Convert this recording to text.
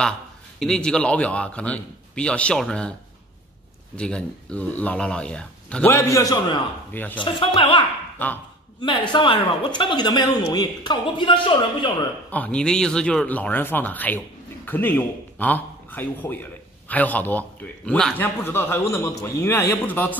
啊，你那几个老表啊，可能比较孝顺，这个姥姥姥爷，我也比较孝顺啊，比较孝顺。全卖完啊，卖了3万是吧？我全部给他买成东西，看我比他孝顺不孝顺？哦，你的意思就是老人放的还有，肯定有啊，还有好些嘞，还有好多。对，我以前不知道他有那么多银元，也不知道。